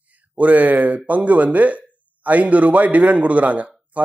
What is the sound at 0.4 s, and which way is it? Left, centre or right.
Speech, right.